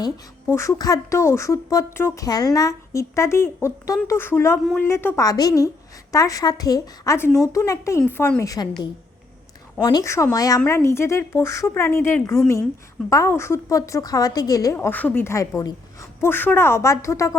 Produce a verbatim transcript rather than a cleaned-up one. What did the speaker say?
পশুখাদ্য, ওষুধপত্র, খেলনা ইত্যাদি অত্যন্ত সুলভ মূল্যে তো পাবেনই, তার সাথে আজ নতুন একটা ইনফরমেশান দিই। অনেক সময় আমরা নিজেদের পোষ্য প্রাণীদের গ্রুমিং বা ওষুধপত্র খাওয়াতে গেলে অসুবিধায় পড়ি, পোষ্যরা অবাধ্যতা।